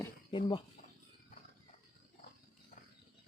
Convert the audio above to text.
เห็นบ่